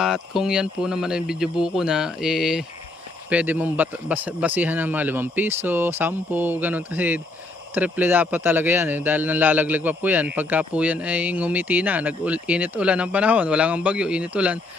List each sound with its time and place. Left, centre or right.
0.0 s speech: centre